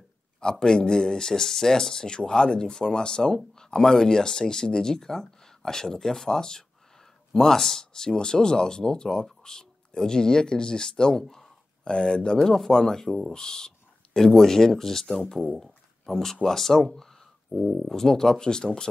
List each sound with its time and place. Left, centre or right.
0.4 s speech: centre
12.4 s speech: centre
13.3 s speech: centre
15.5 s a sound: centre
16.4 s speech: centre